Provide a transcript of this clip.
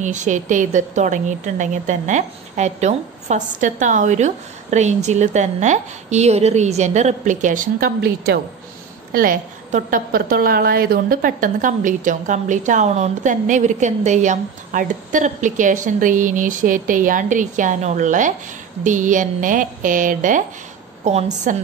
Initiate ചെയ്ത് തുടങ്ങിയിട്ടുണ്ടെങ്കിൽ തന്നെ ഏറ്റവും ഫസ്റ്റത്തെ ആ ഒരു റേഞ്ചിൽ തന്നെ ഈ ഒരു റീജിയന്റെ റെപ്ലിക്കേഷൻ കംപ്ലീറ്റ് ആവും, അല്ലേ? തൊട്ടപ്പുറത്തുള്ള ആളായതുകൊണ്ട് പെട്ടെന്ന് കംപ്ലീറ്റ് ആവും. കംപ്ലീറ്റ് ആവണോണ്ട് തന്നെ ഇവർക്ക് എന്ത് ചെയ്യാം? അടുത്ത റെപ്ലിക്കേഷൻ റീഇനീഷ്യേറ്റ് ചെയ്യാണ്ടിരിക്കാനുള്ള DNA എയുടെ.